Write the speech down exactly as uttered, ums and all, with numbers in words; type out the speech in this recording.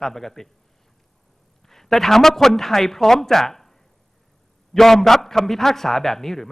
ตามปกติ แต่ถามว่าคนไทยพร้อมจะ ยอมรับคำพิพากษาแบบนี้หรือ